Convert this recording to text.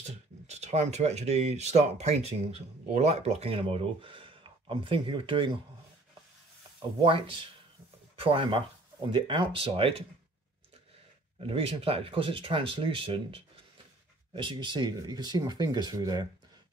It's time to actually start painting or Lightblocking in a model. I'm thinking of doing a white primer on the outside, and the reason for that is because it's translucent. As you can see my fingers through there.